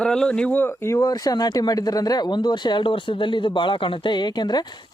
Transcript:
ಅದರಲ್ಲೂ ನೀವು ಈ ವರ್ಷ ನಾಟಿ ಮಾಡಿದ್ರಂದ್ರೆ 1 ವರ್ಷ 2 ವರ್ಷದಲ್ಲಿ ಇದು ಭಾಳ ಕಾಣುತ್ತೆ. ಏಕೆಂದರೆ